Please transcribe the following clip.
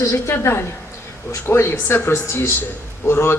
Життя далі. У школі все простіше. Уроки.